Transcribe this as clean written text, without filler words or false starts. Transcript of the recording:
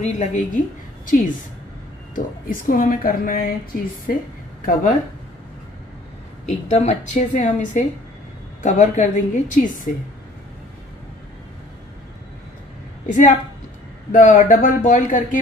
लगेगी चीज़। तो इसको हमें करना है चीज़ से कवर। एकदम अच्छे से हम इसे कवर कर देंगे चीज़ से। इसे आप डबल बॉईल करके।